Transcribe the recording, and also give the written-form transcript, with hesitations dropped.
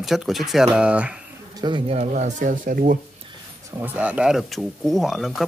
Chất của chiếc xe là trước hình như là xe đua, xong rồi đã được chủ cũ họ nâng cấp.